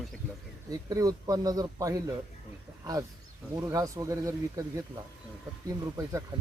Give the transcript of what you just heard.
शकला. एकरी उत्पन्न जर पाहिलं तर आज मुरघास वगैरे जर विकत घेतला तर 3 रुपयाच्या खाली.